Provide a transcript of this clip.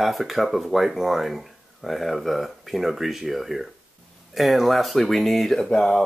Half a cup of white wine. I have Pinot Grigio here. And lastly, we need about